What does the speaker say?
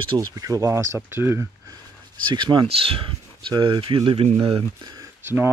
Crystals which will last up to 6 months. So if you live in the St.